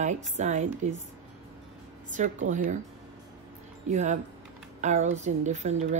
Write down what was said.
Right side, this circle here, you have arrows in different directions.